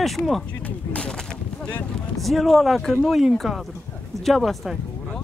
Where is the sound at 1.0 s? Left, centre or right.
Centre.